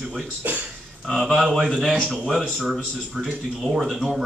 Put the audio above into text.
2 weeks. By the way, the National Weather Service is predicting lower than normal.